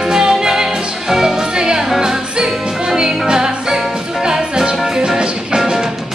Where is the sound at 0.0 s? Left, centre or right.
Centre.